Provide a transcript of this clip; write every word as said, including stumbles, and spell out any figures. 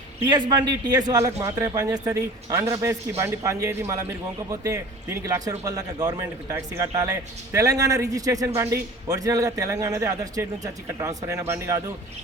TS బండి TS వాళ్ళకి మాత్రమే పనిచేస్తుంది. ఆంధ్రప్రదేశ్కి బండి పనిచేయదు. మళ్ళీ మీరు కొనకపోతే దీనికి లక్ష రూపాయల దాకా గవర్నమెంట్కి ట్యాక్సీ కట్టాలి. తెలంగాణ రిజిస్ట్రేషన్ బండి, ఒరిజినల్గా తెలంగాణదే, అదర్ స్టేట్ నుంచి వచ్చి ఇక్కడ ట్రాన్స్ఫర్ అయిన బండి కాదు.